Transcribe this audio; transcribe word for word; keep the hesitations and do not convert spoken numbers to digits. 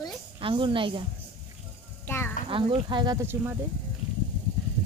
अंगूर नहीं गा, अंगूर खाएगा तो चुमा दे।